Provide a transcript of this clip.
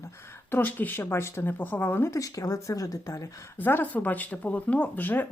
Трошки ще, бачите, не поховала ниточки, але це вже деталі. Зараз ви бачите, полотно вже.